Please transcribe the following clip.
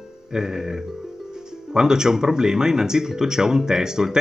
Quando c'è un problema, innanzitutto c'è un testo. Il